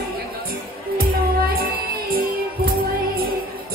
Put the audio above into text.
Nói vui.